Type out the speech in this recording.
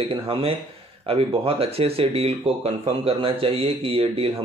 लेकिन हमें अभी बहुत अच्छे से डील को कंफर्म करना चाहिए कि ये डील हम।